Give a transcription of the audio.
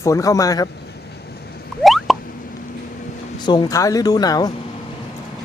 ฝนเข้ามาครับ ส่งท้ายฤดูหนาว